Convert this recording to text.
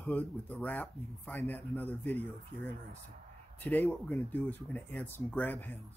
Hood with the wrap. You can find that in another video if you're interested. Today what we're going to do is we're going to add some grab handles.